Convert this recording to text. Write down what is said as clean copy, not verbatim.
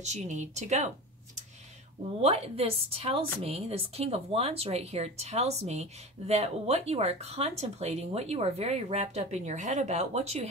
You need to go. What this tells me, this King of Wands right here tells me that what you are contemplating, what you are very wrapped up in your head about, what you